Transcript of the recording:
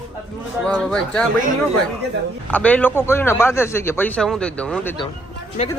વાહ વાહ ભાઈ, ચા બની હો ભાઈ. આ બે લોકો કહ્યું ને બાધે છે કે પૈસા હું દઈ દઉં, હું દઈ દઉં. મેં કીધું.